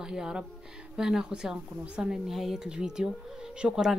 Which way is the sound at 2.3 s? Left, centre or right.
Centre.